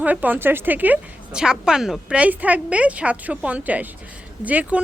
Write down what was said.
হয় 50 থেকে 56। প্রাইস থাকবে 750। যে কোনো।